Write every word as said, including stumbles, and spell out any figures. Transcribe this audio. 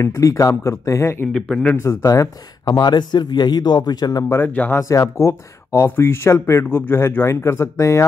काम करते हैं, इंडिपेंडेंट संस्था है। हमारे सिर्फ यही दो ऑफिशियल नंबर है जहां से आपको official paid group जो है ज्वाइन कर सकते हैं आप।